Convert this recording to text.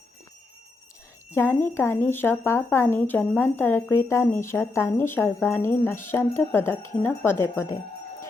यानि कानि च पापानि जन्माন্তৰকৃতানি চ তানি সৰ্বাণি নশ্যন্তু প্ৰদক্ষিণ পদে পদে।